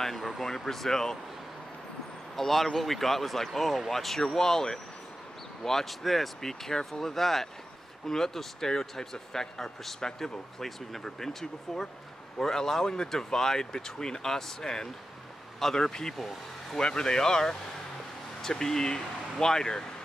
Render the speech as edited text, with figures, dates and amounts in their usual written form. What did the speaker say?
We're going to Brazil. A lot of what we got was like, oh, watch your wallet, watch this, be careful of that. When we let those stereotypes affect our perspective of a place we've never been to before, we're allowing the divide between us and other people, whoever they are, to be wider.